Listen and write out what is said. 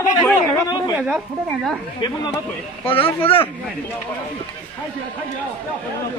扶着点人，扶着点人，别碰到他腿。把人扶着。抬起来，抬起来，不要。